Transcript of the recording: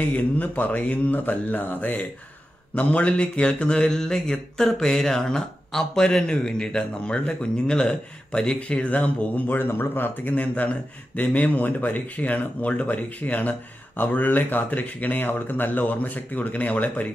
എന്ന് പറയുന്നതല്ലാതെ നമ്മളിൽ കേൾക്കുന്നവരിൽ എത്ര പേരാണ് അപരന് വേണ്ടിയിട്ട്? നമ്മളുടെ കുഞ്ഞുങ്ങൾ പരീക്ഷ എഴുതാൻ പോകുമ്പോൾ നമ്മൾ പ്രാർത്ഥിക്കുന്നത് എന്താണ്? ദൈവമേ, മോന്റെ പരീക്ഷയാണ്, മോളുടെ പരീക്ഷയാണ്, അവളെ കാത്തുരക്ഷിക്കണേ, അവൾക്ക് നല്ല ഓർമ്മശക്തി കൊടുക്കണേ, അവളെ.